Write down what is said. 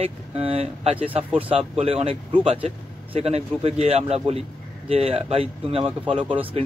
আছে, sub for sub বলে অনেক গ্রুপ আছে, সেখানে গ্রুপে গিয়ে আমরা বলি যে ভাই তুমি আমাকে ফলো করো, স্ক্রিন।